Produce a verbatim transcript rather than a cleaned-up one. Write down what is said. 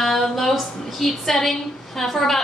Low heat setting uh, for about